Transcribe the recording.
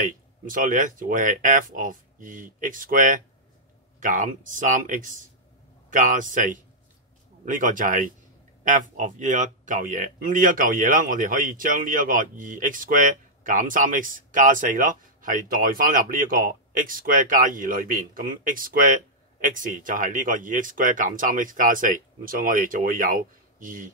咁所以咧就會係 f of 2x square 減3x 加4，呢個就係 f of 呢一嚿嘢。咁呢一嚿嘢啦，我哋可以將呢一個2x square 減3x 加4啦，係代翻入呢一個 x square 加二裏邊。咁 x square x 就係呢個2x square 減3x 加4，咁所以我哋就會有二。